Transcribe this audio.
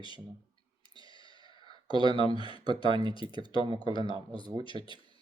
Коли нам питання тільки в тому, коли нам озвучать.